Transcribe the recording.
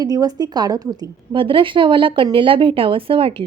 दिवस ती काढत होती. भद्रश्रवाला कन्येला भेटावंसं वाटलं.